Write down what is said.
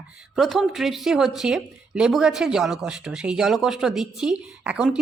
প্রথম ট্রিপসই হচ্ছে লেবু গাছের জলকষ্ট। সেই জলকষ্ট দিচ্ছি এখন।